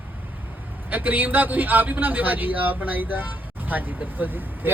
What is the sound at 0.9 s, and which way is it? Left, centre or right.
A man's voice, right.